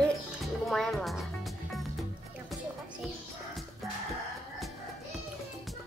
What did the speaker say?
Lumayan lah. Ya, aku suka sih.